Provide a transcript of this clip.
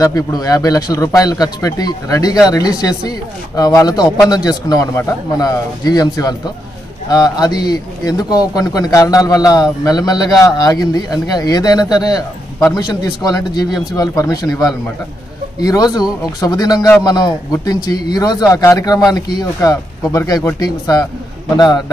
దాదాపు ఇప్పుడు 50 లక్షల రూపాయలు ఖర్చు పెట్టి రెడీగా రిలీజ్ చేసి వాళ్ళతో ఒప్పందం చేసుకున్నాం అనమాట, మన జీవీఎంసీ వాళ్ళతో. అది ఎందుకో కొన్ని కొన్ని కారణాల వల్ల మెల్లమెల్లగా ఆగింది. అందుకే ఏదైనా సరే పర్మిషన్ తీసుకోవాలంటే జీవీఎంసీ వాళ్ళు పర్మిషన్ ఇవ్వాలన్నమాట. ఈరోజు ఒక శుభదినంగా మనం గుర్తించి ఈరోజు ఆ కార్యక్రమానికి ఒక కొబ్బరికాయ కొట్టి మన.